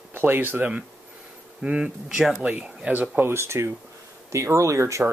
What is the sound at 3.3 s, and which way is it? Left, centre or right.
Speech, right.